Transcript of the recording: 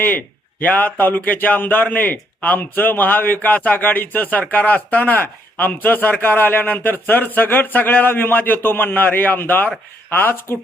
या तालुक्याच्या आमदारने आमचं महाविकास आघाडीचं सरकार असताना आमचं सरकार आल्यानंतर सरसगट सगळ्याला विमा देतो म्हणणारे आमदार आज कुठं?